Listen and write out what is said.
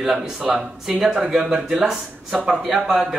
Dalam Islam, sehingga tergambar jelas seperti apa.